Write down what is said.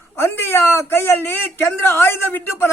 ಹಂದಿಯ ಕೈಯಲ್ಲಿ ಚಂದ್ರ ಆಯುಧವಿದ್ದು.